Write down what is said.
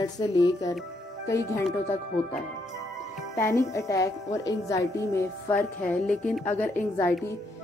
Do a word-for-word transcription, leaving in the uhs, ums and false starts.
से लेकर कई घंटों तक होता है। पैनिक अटैक और एंग्जाइटी में फ़र्क है, लेकिन अगर एंग्जाइटी।